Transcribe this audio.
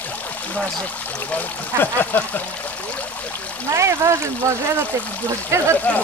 Блаже. Най-важен Блаже да те, Блаже да те.